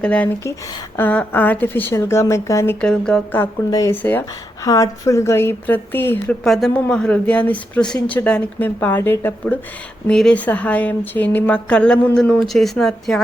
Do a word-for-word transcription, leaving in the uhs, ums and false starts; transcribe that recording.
దానికి ఆర్టిఫిషియల్గా, మెకానికల్గా కాకుండా ఏసయ్య, హార్ట్ఫుల్గా ఈ ప్రతి పదము మా హృదయాన్ని స్పృశించడానికి మేము పాడేటప్పుడు మీరే సహాయం చేయండి. మా కళ్ళ ముందు నువ్వు చేసిన త్యాగ.